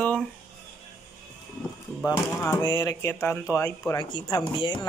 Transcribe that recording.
Vamos a ver qué tanto hay por aquí también.